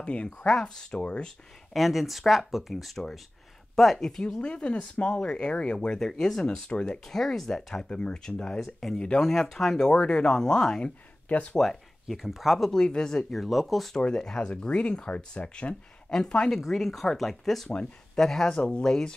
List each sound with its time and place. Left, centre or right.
0.0 s speech: left
0.5 s speech: centre
1.7 s speech: centre
4.2 s speech: left
5.9 s speech: centre
7.1 s speech: centre
8.5 s speech: centre
10.8 s speech: left
11.5 s speech: centre
12.7 s speech: centre
13.3 s speech: centre
14.0 s speech: centre
16.5 s speech: centre
18.6 s speech: centre